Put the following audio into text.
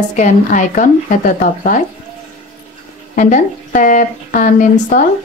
Scan icon at the top right, and then tap uninstall.